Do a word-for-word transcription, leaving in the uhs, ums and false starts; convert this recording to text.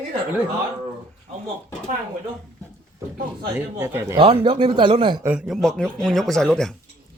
ไปเลย เอาหมวกข้างไว้ด้วย ต้องใส่หมวก ตอนยกนี่ไปใส่รถหน่อยเออยกบอกยกยกไปใส่รถเนี่ย